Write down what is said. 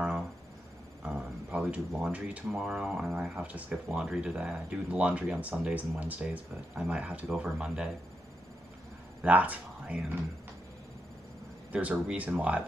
Probably do laundry tomorrow. I might have to skip laundry today. I do laundry on Sundays and Wednesdays, but I might have to go for Monday. That's fine. There's a reason why I